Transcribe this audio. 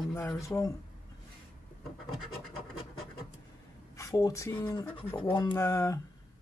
There as well. 14, I've got one there.